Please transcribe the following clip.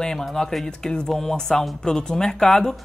Não acredito que eles vão lançar um produto no mercado.